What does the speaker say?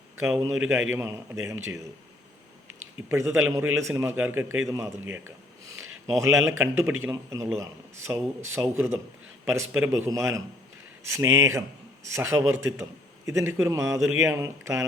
കാവുന്ന ഒരു കാര്യമാണ് അദ്ദേഹം ചെയ്തത്. ഇപ്പോഴത്തെ തലമുറയിലെ സിനിമാക്കാർക്കൊക്കെ ഇത് മാതൃകയാക്കാം. മോഹൻലാലിനെ കണ്ടുപഠിക്കണം എന്നുള്ളതാണ്. സൗഹൃദം, പരസ്പര ബഹുമാനം, സ്നേഹം, സഹവർത്തിത്വം, ഇതിന്റെയൊക്കെ ഒരു മാതൃകയാണ് താൻ.